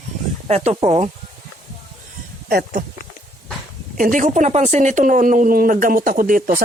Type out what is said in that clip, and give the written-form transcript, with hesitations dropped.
Ito po. Ito. Hindi ko po napansin ito noon nung naggamot ako dito.